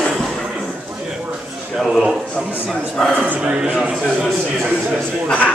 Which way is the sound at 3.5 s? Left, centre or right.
Centre.